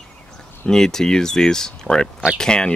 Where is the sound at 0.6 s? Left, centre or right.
Centre.